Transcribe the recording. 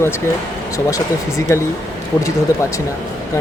আজকে সবার সাথে ফিজিক্যালি পরিচিত হতে পারছি না, কারণ।